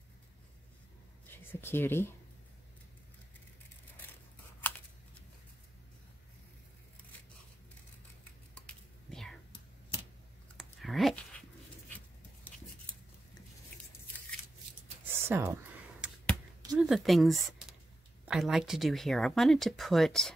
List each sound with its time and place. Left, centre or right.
1.3 s speech: centre
8.6 s whispering: centre
10.6 s dog: centre
15.0 s a sound: centre
18.2 s speech: centre